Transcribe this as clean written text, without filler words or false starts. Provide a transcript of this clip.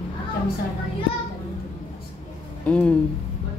At kami sana pupunta dito ng Pasko.